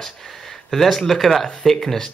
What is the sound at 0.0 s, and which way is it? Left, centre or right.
Speech, centre.